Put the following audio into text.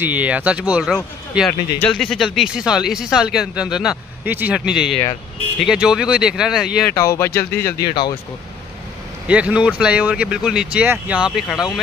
चाहिए यार, सच बोल रहा हूँ, ये हटनी चाहिए जल्दी से जल्दी, इसी साल के अंदर अंदर ना ये चीज़ हटनी चाहिए यार, ठीक है। जो भी कोई देख रहा है ना, ये हटाओ भाई, जल्दी से जल्दी हटाओ इसको। ये अखनूर फ्लाईओवर के बिल्कुल नीचे है, यहाँ पे खड़ा हूँ मैं।